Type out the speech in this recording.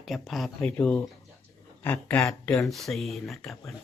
จะพาไปดู อากาศเดือน 4นะคะเ